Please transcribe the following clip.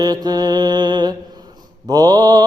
Бо.